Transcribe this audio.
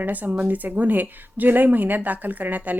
करण्यासंबंधीचे गुन्हे जुलै महिन्यात दाखल करण्यात आले.